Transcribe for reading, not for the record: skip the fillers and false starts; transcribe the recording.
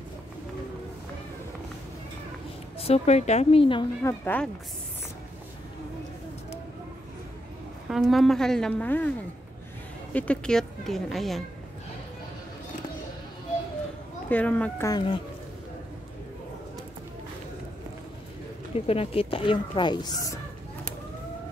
Super dami ng mga bags. Ang mamahal naman. Ito cute din. Ayan. Pero magkano? Hindi ko nakita yung price.